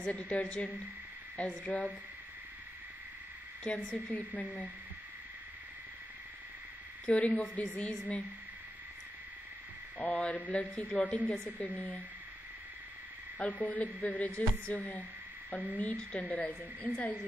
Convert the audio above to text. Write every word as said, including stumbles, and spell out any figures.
As a detergent, as drug, cancer treatment में, curing of disease में, और blood की क्लॉटिंग कैसे करनी है, अल्कोहलिक बेवरेजेस जो हैं और मीट टेंडराइजिंग, इन सारी।